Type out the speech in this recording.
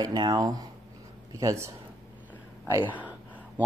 Now because I